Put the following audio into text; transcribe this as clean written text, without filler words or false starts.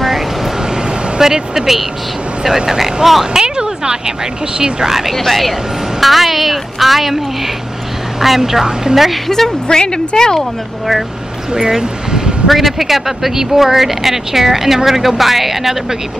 But it's the beach, so it's okay. Well, Angela's not hammered because she's driving, but yes, she is. I am drunk, and there's a random tail on the floor. It's weird. We're gonna pick up a boogie board and a chair, and then we're gonna go buy another boogie board.